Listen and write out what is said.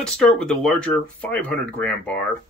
Let's start with the larger 500 gram bar.